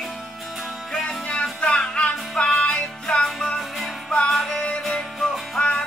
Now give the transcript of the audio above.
Kenyataan pahit yang menimpa diriku.